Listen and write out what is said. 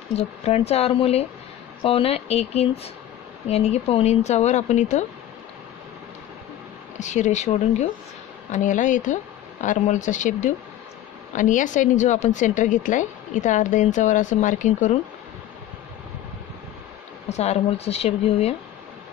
जो फ्रंटचा आर्मोल आहे 0.75 इंच, यानी की 0.75 इंचावर आपण इथं अशी रेष ओढून घेऊ आणि याला इथं आर्मोलचा शेप देऊ. आणि या साईडने जो आपण सेंटर घेतला आहे इथं अर्धा इंचावर असं मार्किंग करून असा आर्मोलचा शेप घेऊया.